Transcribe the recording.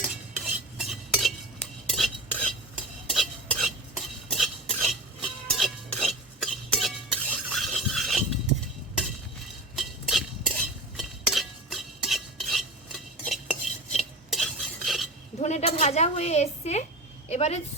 ধনেটা ভাজা হয়ে এসছে। এবারে